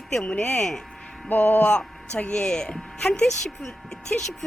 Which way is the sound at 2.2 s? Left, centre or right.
Centre.